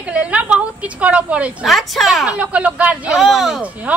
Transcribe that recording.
के लेल ना बहुत किछु करऽ पड़ै छै। अच्छा। तखन लोक गार्जियन बनै छै।